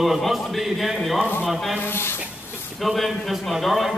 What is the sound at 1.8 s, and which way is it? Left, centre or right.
Speech, left.